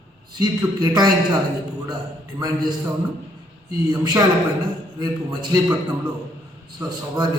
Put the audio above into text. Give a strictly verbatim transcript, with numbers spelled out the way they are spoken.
సీట్లు కేటాయించాలని చెప్పి కూడా డిమాండ్ చేస్తూ ఉన్నాం. ఈ అంశాలపైన రేపు మచిలీపట్నంలో స- సభ.